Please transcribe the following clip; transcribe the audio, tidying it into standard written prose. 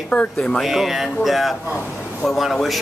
Birthday, Michael. And we want to wish